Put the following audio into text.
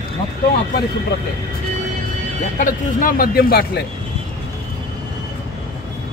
మొత్తం అపరిశుభ్రతే, ఎక్కడ చూసినా మద్యం బాటలే.